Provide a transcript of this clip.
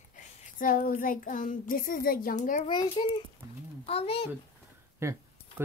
So it was like, this is the younger version of it. Good. Here.